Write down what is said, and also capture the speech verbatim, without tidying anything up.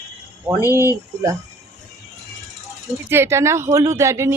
অনেকগুলা। যে এটা না হলুদ।